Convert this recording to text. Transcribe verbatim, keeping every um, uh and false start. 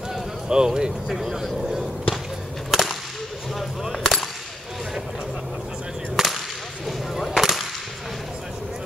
Oh, wait.